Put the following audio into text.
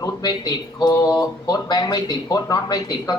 นุชไม่ติดโค้ชแบงค์ไม่ติดโค้ชน็อตไม่ติดก็